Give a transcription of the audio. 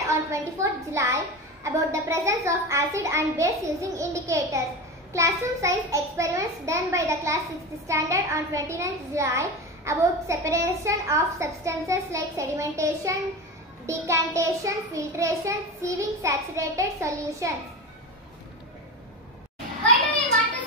On 24th July about the presence of acid and base using indicators. Classroom science experiments done by the class 6th standard on 29th July about separation of substances like sedimentation, decantation, filtration, sieving saturated solutions. Why do we want to